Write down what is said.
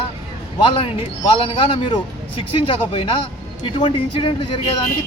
వాళ్ళని గాన మీరు శిక్షించకపోయినా ఇటువంటి ఇన్సిడెంట్లు జరిగేదానికి.